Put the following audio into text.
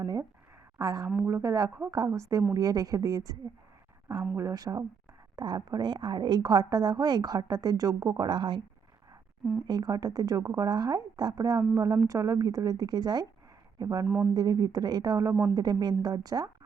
আর আমগুলোকে দেখো কাগজ দিয়ে মুড়িয়ে রেখে দিয়েছে আমগুলো সব। তারপরে আর এই ঘরটা দেখো, এই ঘরটাতে যজ্ঞ করা হয়, এই ঘরটাতে যজ্ঞ করা হয়। তারপরে আমি বললাম চলো ভিতরের দিকে যাই। এবার মন্দিরের ভিতরে, এটা হলো মন্দিরের মেন দরজা।